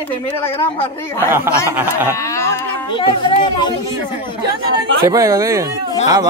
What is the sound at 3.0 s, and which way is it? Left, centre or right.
Speech, centre.